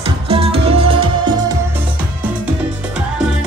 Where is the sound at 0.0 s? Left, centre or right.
Centre.